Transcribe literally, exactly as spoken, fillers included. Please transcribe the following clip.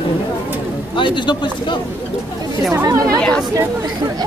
Uh, there's no place to go. Yeah.